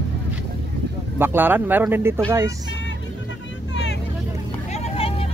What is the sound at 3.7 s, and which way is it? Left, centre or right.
Vehicle, left.